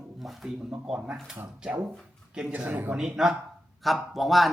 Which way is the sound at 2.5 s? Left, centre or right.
Right.